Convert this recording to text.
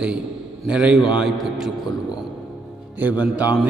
நிறைவாய் பெற்றுக்கொள்வோம். தேவன் தாமே.